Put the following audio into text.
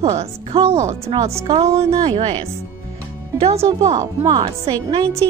Charlotte, North Carolina, US. Date of birth March 6,